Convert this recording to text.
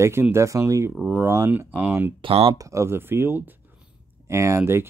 They can definitely run on top of the field, and they